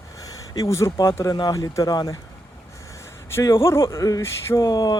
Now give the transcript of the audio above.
і узурпатори наглі тирани. Що